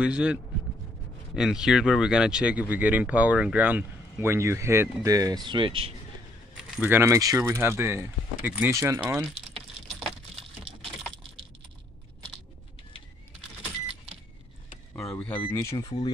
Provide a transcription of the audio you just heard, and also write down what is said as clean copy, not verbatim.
Is it? And here's where we're gonna check if we're getting power and ground when you hit the switch. We're gonna make sure we have the ignition on. All right, we have ignition fully.